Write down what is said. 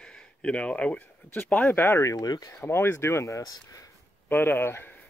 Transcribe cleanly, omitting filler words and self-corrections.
You know, I just buy a battery, Luke. I'm always doing this. But